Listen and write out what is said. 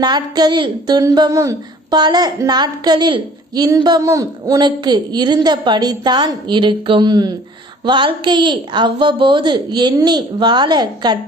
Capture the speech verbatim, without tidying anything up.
நாட்களில் துன்பமும் பல நாட்களில் இன்பமும் உனக்கு இருந்தபடித்தான் இருக்கும். வாழ்க்கையை அவ்வப்போது எண்ணி வாழ.